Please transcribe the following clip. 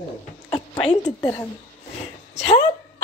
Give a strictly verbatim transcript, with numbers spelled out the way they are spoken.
أربعين درهم. شحال؟